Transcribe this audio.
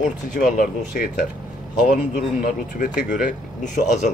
Orta civarlarda olsa yeter. Havanın durumuna, rutubete göre bu su azalır.